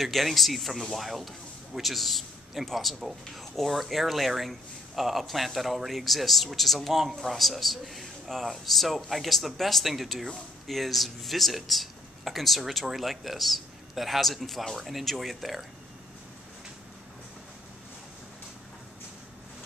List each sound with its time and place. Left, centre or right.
0.0 s a man's voice: centre